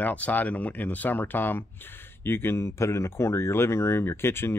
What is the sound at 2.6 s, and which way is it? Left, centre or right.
Speech, left.